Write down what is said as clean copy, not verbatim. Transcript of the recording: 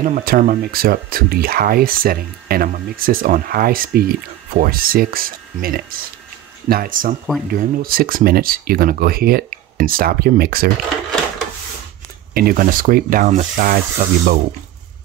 And I'm gonna turn my mixer up to the highest setting, and I'm gonna mix this on high speed for 6 minutes. Now at some point during those 6 minutes, you're gonna go ahead and stop your mixer, and you're gonna scrape down the sides of your bowl.